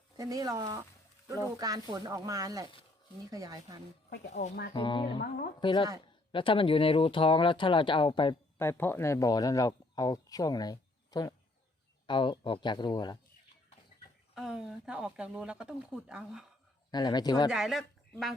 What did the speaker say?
ทีนี้รอฤดูการฝนออกมาแหละนี่ขยายพันธุ์ เขาจะออกมาเต็มที่เลยมั้งเนาะ พี่แล้ว ใช่ แล้วถ้ามันอยู่ในรูท้องแล้วถ้าเราจะเอาไปเพาะในบ่อนั้นเราเอาช่วงไหนช่วงเอาออกจากรูเหรอ เออ ถ้าออกจากรูเราก็ต้องขุดเอา นั่นแหละหมายถึงว่า ส่วนใหญ่แล้วบาง